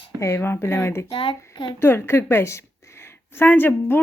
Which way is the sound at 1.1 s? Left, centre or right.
Left.